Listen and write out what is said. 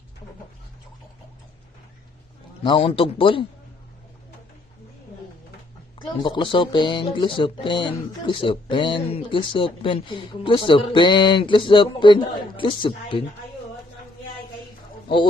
Nauuntog, Paul. Ang close open, close open, close open, close open, close open, close open, close open. Oo.